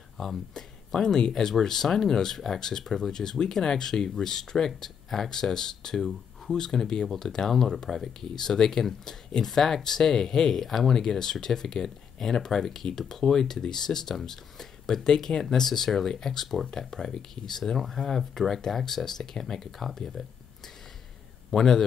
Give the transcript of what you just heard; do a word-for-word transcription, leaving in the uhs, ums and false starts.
Um, finally, as we're assigning those access privileges, we can actually restrict access to who's gonna be able to download a private key. So they can, in fact, say, hey, I wanna get a certificate and a private key deployed to these systems, but they can't necessarily export that private key, so they don't have direct access. They can't make a copy of it. One of the